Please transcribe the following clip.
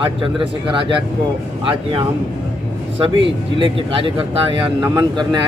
आज चंद्रशेखर आज़ाद को आज यहाँ हम सभी जिले के कार्यकर्ता यहाँ नमन करने आए।